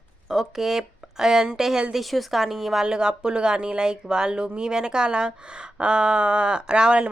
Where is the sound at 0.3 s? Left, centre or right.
Centre.